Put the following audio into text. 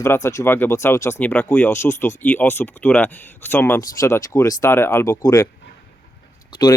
Zwracać uwagę, bo cały czas nie brakuje oszustów i osób, które chcą wam sprzedać kury stare albo kury, których